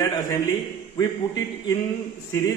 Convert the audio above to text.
That assembly, we put it in series.